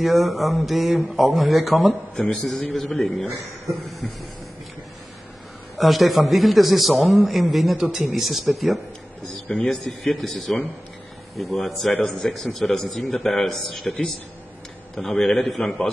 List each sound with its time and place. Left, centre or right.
0.0 s a man's voice: centre
5.8 s a man's voice: centre